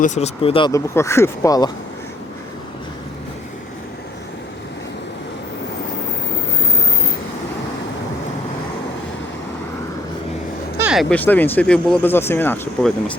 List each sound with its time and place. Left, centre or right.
0.0 s speech: left
10.8 s a sound: centre
11.1 s speech: centre